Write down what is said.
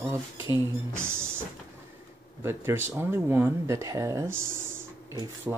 Of Kings. But there's only one that has a